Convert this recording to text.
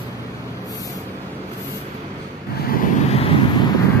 (no speech)